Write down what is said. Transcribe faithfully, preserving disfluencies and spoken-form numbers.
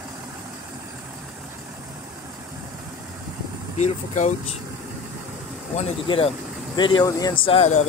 Beautiful coach. Wanted to get a video of the inside of it.